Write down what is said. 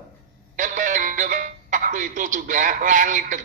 Dan pada waktu itu juga langit.